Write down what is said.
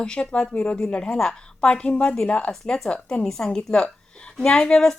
दहशतवाद विरोधी लढ्याला पाठिंबा दिला असल्याचं त्यांनी सांगितलं. न्यायव्यवस्था.